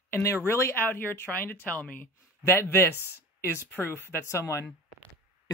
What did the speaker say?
And they're really out here trying to tell me that this is proof that someone is